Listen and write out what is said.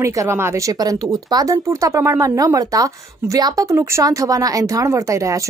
કરવામાં આવે છે, પરંતુ ઉત્પાદન પૂરતા પ્રમાણમાં ન મળતા વ્યાપક નુકસાન થવાના એંધાણ વર્તાઈ રહ્યા છે.